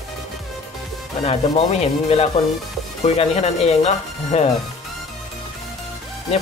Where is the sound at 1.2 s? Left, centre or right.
Left.